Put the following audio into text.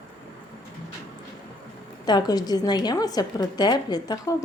Також дізнаємося про теплі та холодні.